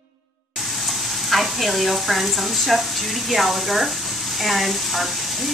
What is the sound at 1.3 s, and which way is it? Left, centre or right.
Speech, centre.